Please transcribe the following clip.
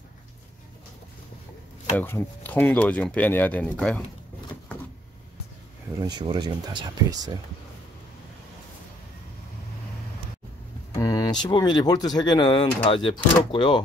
그럼 통도 지금 빼내야 되니까요. 이런 식으로 지금 다 잡혀 있어요. 15mm 볼트 3개는 다 이제 풀었고요.